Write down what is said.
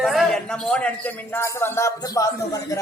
என்னமோ நினைச்ச மின்னாந்து வந்தா அப்படின்னு பார்த்து உட்காந்துக்கிறேன்.